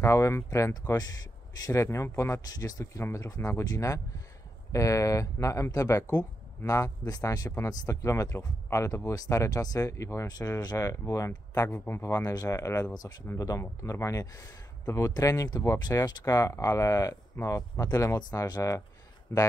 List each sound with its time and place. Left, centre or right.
0.0 s speech: left
10.2 s speech: left
11.7 s speech: left
12.0 s speech: left
19.3 s speech: left